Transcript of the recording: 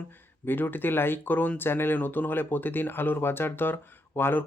ভিডিওটিতে লাইক করুন। চ্যানেলে নতুন হলে প্রতিদিন আলুর বাজার দর ও আলুর।